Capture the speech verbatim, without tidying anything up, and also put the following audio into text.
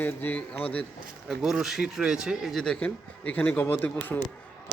যে আমাদের গরুর শীট রয়েছে, এই যে দেখেন এখানে গবাদি পশু।